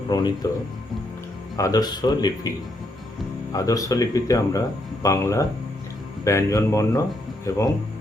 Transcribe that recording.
প্রণীত আদর্শ লিপি। আদর্শ লিপিতে আমরা বাংলা ব্যঞ্জনবর্ণ এবং